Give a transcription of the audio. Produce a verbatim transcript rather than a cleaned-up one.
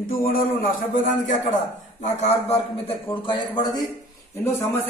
ఇంటి ఓనర్లు నష్టపోయేదానికి అక్కడ నా కార్ పార్క్ మీద కొడుకు అయ్యకపడది ఎన్నో సమస్య.